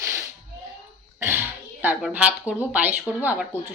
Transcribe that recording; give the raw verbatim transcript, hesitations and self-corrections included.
তারপর ভাত করব, পায়েস করব, আবার কচু।